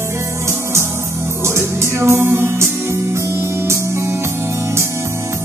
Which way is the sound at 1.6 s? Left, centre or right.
Right.